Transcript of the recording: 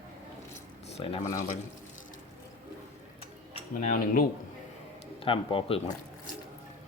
ใส่น้ำมะนาวไป มะนาวหนึ่งลูก ถ้าปอเพิ่มครับ